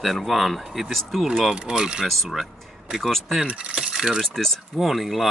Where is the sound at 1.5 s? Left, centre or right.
Centre.